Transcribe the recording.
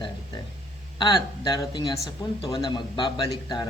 Duterte. At darating nga sa punto na magbabaliktaran.